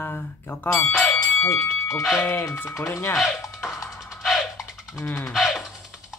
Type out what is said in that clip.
Kéo co. Hey, ok, mình sẽ cố lên nha.